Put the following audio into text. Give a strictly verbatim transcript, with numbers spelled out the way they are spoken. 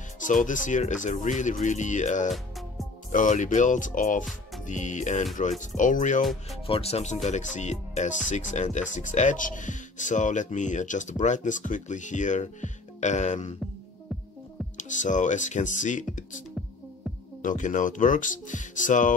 So this here is a really really uh, early build of the Android Oreo for the Samsung Galaxy S six and S six Edge. So let me adjust the brightness quickly here. Um, so as you can see, it okay, now it works. So.